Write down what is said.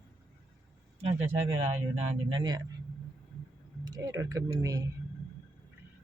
น่าจะใช้เวลาอยู่นานอยู่นะเนี่ย เอ๊ะรถก็ไม่มี